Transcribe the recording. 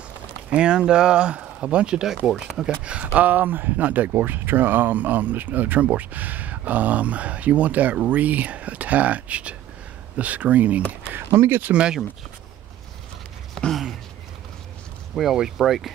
And a bunch of deck boards. Okay, not deck boards, trim boards. You want that reattached, the screening. Let me get some measurements. We always break.